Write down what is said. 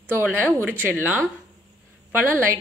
தோலை உரிச்சிடலாம். பழம்.